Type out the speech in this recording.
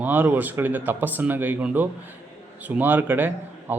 ಸುಮಾರು ವರ್ಷಗಳಿಂದ ತಪಸ್ಸನ್ನು ಕೈಗೊಂಡು ಸುಮಾರು ಕಡೆ.